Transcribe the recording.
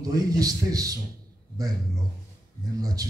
Egli stesso bello nella